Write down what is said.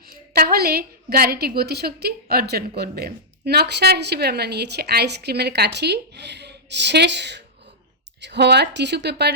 তাহলে গাড়িটি গতিশক্তি অর্জন করবে। নকশা হিসেবে আমরা নিয়েছি আইসক্রিমের কাঠি, শেষ হওয়া টিস্যু পেপার।